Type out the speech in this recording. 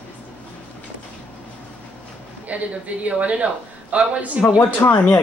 Edit a video. I don't know. I want to see. But what time? Yeah,